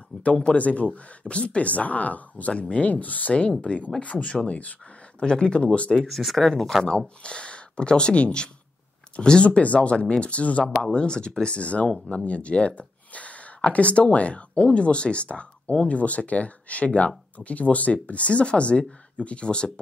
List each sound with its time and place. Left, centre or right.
0.2 s speech: left
2.5 s speech: left
2.9 s speech: left
4.0 s speech: left
5.2 s speech: left
5.9 s speech: centre
6.8 s speech: centre
7.2 s speech: left
10.6 s speech: centre